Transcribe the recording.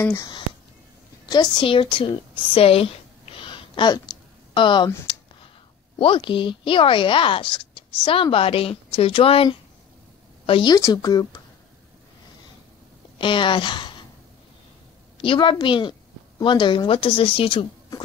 And just here to say, Wookie, he already asked somebody to join a YouTube group. And you might be wondering, what does this YouTube